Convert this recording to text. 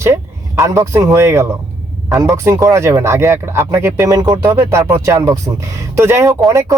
Unboxing হয়ে গেল, unboxing করা যাবে না, আগে আপনাকে পেমেন্ট করতে হবে, তারপর হচ্ছে আনবক্সিং। তো যাই হোক, অনেক।